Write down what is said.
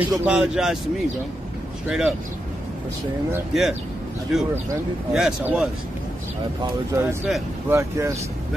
You apologize to me, bro. Straight up. For saying that? Yeah, I do. You were offended? Yes, I was. I apologize. I bet. Black ass.